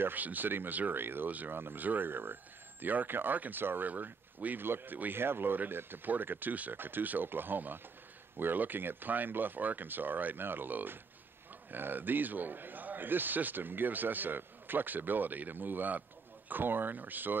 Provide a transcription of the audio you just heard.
Jefferson City, Missouri. Those are on the Missouri River. The Arkansas River, we have loaded at the Port of Catoosa, Oklahoma. We are looking at Pine Bluff, Arkansas right now to load. This system gives us a flexibility to move out corn or soy.